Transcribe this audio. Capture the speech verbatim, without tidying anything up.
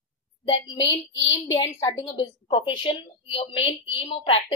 That main aim behind starting a business profession, your main aim of practice.